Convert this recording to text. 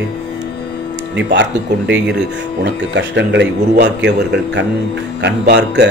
நீ பார்த்து கொண்டே இரு. உனக்கு கஷ்டங்களை உருவாக்கியவர்கள் கண் பார்க்க.